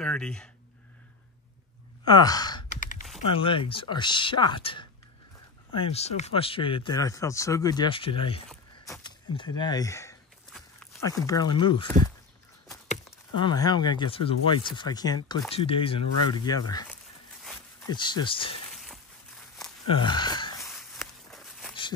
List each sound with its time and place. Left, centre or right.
0.0 s speech: centre
2.0 s speech: centre
5.7 s speech: centre
8.5 s a sound: centre
12.8 s speech: centre
17.8 s speech: centre
19.9 s a sound: centre